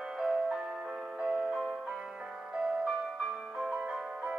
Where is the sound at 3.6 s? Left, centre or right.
Centre.